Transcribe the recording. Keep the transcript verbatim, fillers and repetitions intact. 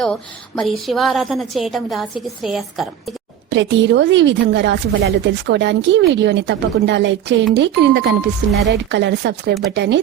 మరి శివారాధన చేయటం రాశికి శ్రేయస్కరం. ప్రతిరోజు ఈ విధంగా రాశి ఫలాలు తెలుసుకోవడానికి వీడియోని తప్పకుండా లైక్ చేయండి. క్రింద కనిపిస్తున్న red colour subscribe బటన్ని.